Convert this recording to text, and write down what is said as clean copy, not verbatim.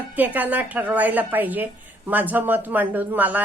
प्रत्येकानं ठरवायला पाहिजे. माझं मत मांडून मला.